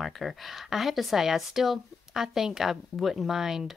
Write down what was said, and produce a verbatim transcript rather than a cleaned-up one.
Marker. I have to say, I still, I think I wouldn't mind.